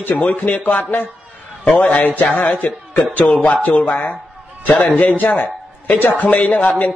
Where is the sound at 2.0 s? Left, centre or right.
Left.